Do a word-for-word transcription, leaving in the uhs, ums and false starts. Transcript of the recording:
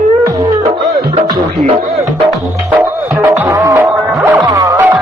Sohi.